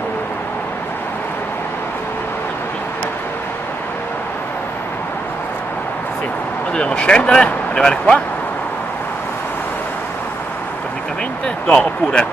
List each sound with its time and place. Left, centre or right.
6.7 s speech: centre
11.4 s speech: left